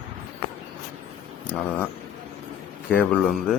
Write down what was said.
அவ்வளோதான். கேபிள் வந்து.